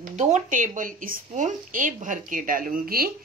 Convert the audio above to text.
2 table spoon ये भर के डालूंगी।